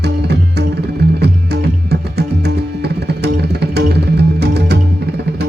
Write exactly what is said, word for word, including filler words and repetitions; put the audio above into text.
(no speech)